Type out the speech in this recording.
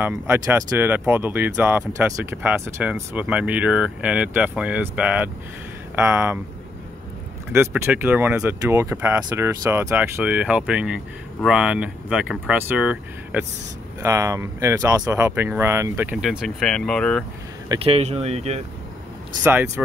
I pulled the leads off and tested capacitance with my meter, and it definitely is bad. This particular one is a dual capacitor, so it's actually helping run the compressor. And it's also helping run the condensing fan motor. Occasionally you get sites where